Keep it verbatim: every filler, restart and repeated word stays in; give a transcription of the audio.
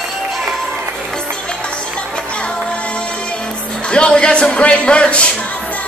Yo, we got some great merch.